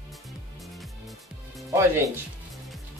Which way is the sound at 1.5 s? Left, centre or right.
Centre.